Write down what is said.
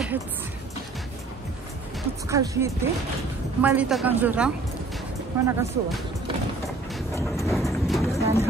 وتقال في يدي ماليتا كنزورها وأنا كنصور. يعني.